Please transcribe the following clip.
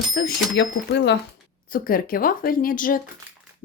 Просив, щоб я купила цукерки вафельні Джек.